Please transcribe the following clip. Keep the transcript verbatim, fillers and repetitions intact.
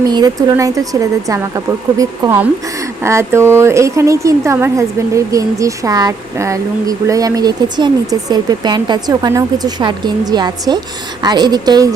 মেয়েদের তুলনায় তো ছেলেদের জামা কাপড় খুবই কম। তো এইখানেই কিন্তু আমার হাজব্যান্ডের গেঞ্জি, শার্ট, লুঙ্গিগুলোই আমি রেখেছি। আর নিচে সেলফে প্যান্ট আছে, ওখানেও কিছু শার্ট গেঞ্জি আছে। আর এদিকটায়।